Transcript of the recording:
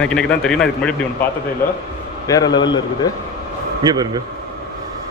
எனக்கு இன்றைக்கி தான் தெரியும். நான் இதுக்கு முன்னாடி இப்படி ஒன்று பார்த்ததே இல்லை. வேறு லெவலில் இருக்குது. இங்கே பாருங்க.